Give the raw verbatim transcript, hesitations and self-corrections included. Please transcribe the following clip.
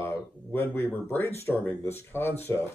Uh, when we were brainstorming this concept,